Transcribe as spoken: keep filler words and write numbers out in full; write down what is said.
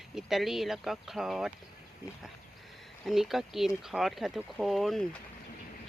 อิตาลีแล้วก็ cos นี่ค่ะ อันนี้ก็ green cos ค่ะทุกคน